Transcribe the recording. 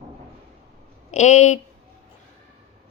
8.